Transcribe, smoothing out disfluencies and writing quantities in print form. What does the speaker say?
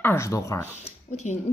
20多块。我听。